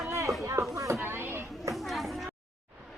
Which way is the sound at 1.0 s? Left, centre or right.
Right.